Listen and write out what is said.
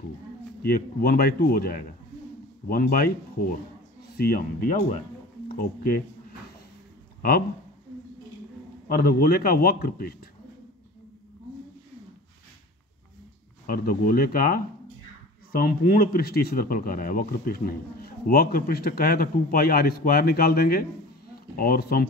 2, ये 1/2 हो जाएगा, 1/4 cm दिया हुआ है। ओके, अब अर्धगोले का वक्र पृष्ठ, अर्धगोले का संपूर्ण पृष्ठीय क्षेत्रफल का रहा है, वक्र पृष्ठ नहीं। वक्र पृष्ठ कहे तो 2 पाई are square निकाल देंगे और।